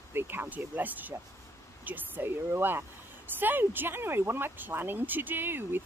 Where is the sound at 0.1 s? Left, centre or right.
Right.